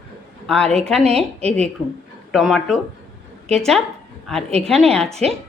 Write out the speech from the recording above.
আর এখানে এই দেখুন টমেটো কেচাপ, আর এখানে আছে।